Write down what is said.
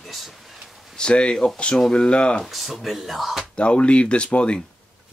Say, Uqsimu billah. Uqsimu billah. That I will leave this body.